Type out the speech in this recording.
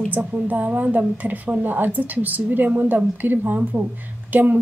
Kuza kundaba, ndamutelefona aze tubisubiremo, ndamubwira impamvu.